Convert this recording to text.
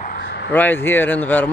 Right here in Vermont.